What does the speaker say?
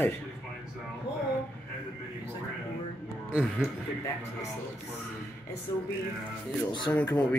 Finds out that Ed and Minnie Moran were Get back to this little SOB. Someone come over.